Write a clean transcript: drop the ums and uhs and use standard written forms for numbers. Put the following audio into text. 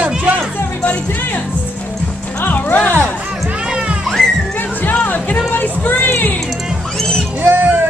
Dance, everybody, dance! All right. Good job. Can everybody scream? Yeah!